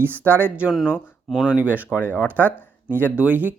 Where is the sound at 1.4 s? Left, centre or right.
Right.